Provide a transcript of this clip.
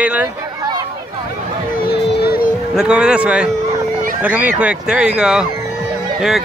Caitlin. Look over this way. Look at me quick. There you go. Here it